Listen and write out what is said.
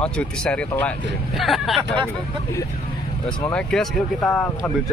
Ojo diseri telek gitu. Wes ngono guys, yuk kita sambil.